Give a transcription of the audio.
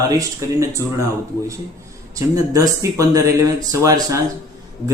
અરિષ્ટ કરીને ચૂર્ણ આવતું હોય છે, જેમને 10થી 15 એટલે સવાર સાંજ.